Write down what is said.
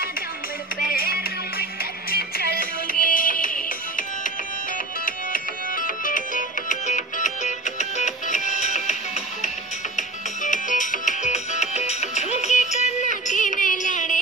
दामन पैर मटक चलूंगी। झुमके काना के ने लेने।